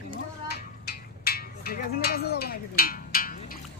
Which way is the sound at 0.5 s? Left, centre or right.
Left.